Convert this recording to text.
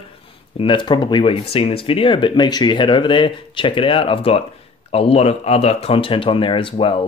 And that's probably where you've seen this video, but make sure you head over there, check it out. I've got a lot of other content on there as well.